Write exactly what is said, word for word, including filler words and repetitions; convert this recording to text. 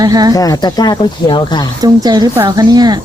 นะคะ ค่ะตะกร้าก็เขียวค่ะ จงใจหรือเปล่าคะเนี่ย